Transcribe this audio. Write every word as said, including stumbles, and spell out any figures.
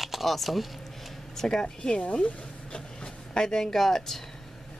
Awesome. So I got him. I then got